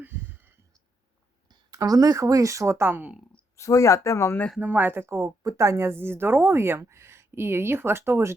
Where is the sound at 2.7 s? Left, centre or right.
Right.